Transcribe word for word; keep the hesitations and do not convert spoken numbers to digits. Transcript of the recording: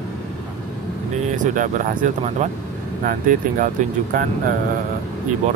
Ini sudah berhasil teman-teman. Nanti tinggal tunjukkan eh, e.